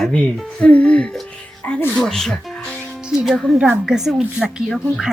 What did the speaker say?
ভাবি। আরে বসো, কি রকম ডাব গাছে উঠলা, কি রকম।